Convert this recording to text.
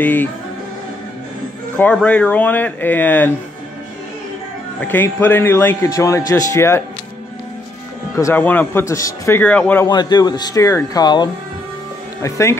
The carburetor on it, and I can't put any linkage on it just yet because I want to figure out what I want to do with the steering column. I think